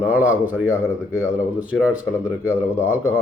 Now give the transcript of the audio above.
நாளாகும் சரியாகிறதுக்கு, அதில் வந்து ஸ்டீராய்ட்ஸ் கலந்துருக்கு, அதில் வந்து ஆல்கஹால்.